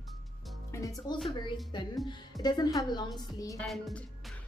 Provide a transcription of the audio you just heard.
And it's also very thin. It doesn't have long sleeves, and